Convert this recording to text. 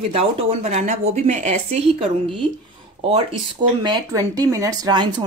Without oven बनाना है वो भी मैं ऐसे ही करूंगी। और इसको मैं 20 मिनट्स राइंस।